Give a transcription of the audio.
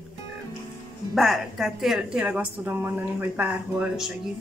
Tehát tényleg azt tudom mondani, hogy bárhol segít.